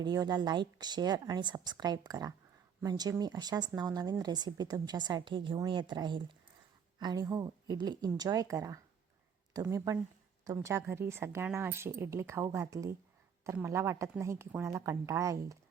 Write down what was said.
व्हिडिओला like, share आणि subscribe करा, म्हणजे मी अशाच नवनवीन रेसिपी तुमच्यासाठी घेऊन येत राहील. आणि हो, इडली एन्जॉय करा. तुम्ही पण तुमच्या घरी सगळ्यांना अशी इडली खाऊ घातली तर मला वाटत नाही की कोणाला कंटाळा येईल.